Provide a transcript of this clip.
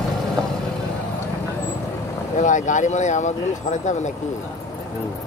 এ ভাই, গাড়ি মানে আমাদের জন্য সরাইতে হবে নাকি?